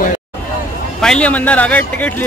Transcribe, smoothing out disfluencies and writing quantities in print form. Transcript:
Finally हम अंदर आ गए, टिकट ले।